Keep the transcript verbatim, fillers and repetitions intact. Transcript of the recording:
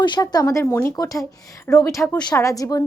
বৈশাখ তো আমাদের মণিকোঠায় রবি ঠাকুর সারা জীবন।